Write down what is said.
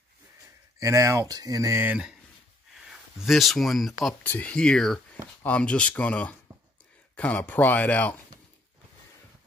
and out, and then this one up to here, I'm just gonna kind of pry it out.